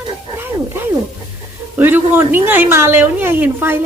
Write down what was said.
ได้อยู่ได้อยู่ เฮ้ยทุกคนนี่ไงมาแล้วเนี่ยเห็นไฟ